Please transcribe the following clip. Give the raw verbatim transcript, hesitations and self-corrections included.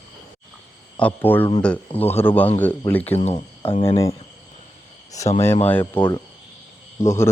അപ്പോഴുണ്ട് ളുഹ്ർ bank വിളിക്കുന്നു. അങ്ങനെ സമയമായപ്പോൾ ളുഹ്ർ.